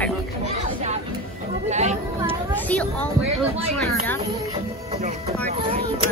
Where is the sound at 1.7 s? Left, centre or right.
Right.